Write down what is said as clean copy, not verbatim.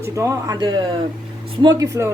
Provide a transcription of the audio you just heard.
வச்சுட்டோம். அந்த smoky flavour.